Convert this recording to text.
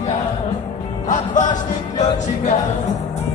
Отважных летчиков.